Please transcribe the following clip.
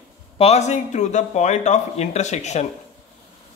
Passing through the point of intersection.